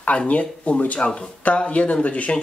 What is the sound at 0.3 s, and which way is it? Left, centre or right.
Speech, left.